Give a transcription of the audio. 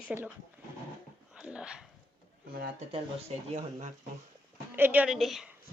ছিল। আমার হাতে তেল বসছে দিয়ে হন মাখবো। এডি।